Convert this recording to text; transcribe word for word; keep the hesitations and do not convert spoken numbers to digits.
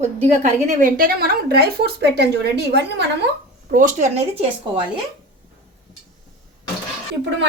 కొద్దిగా కరిగిన వెంటనే మనం డ్రై ఫ్రూట్స్ పెట్టాను చూడండి, ఇవన్నీ మనము రోస్ట్ అనేది చేసుకోవాలి. ఇప్పుడు.